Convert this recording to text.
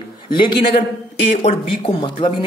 लेकिन अगर ए और बी को मतलब ही नहीं।